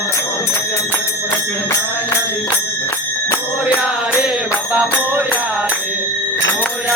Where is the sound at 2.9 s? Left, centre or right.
Left.